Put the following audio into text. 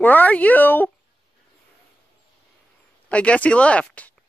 Where are you? I guess he left.